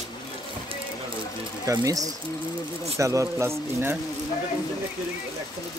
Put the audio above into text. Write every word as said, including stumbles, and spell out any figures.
Kameez, salwar plus inner.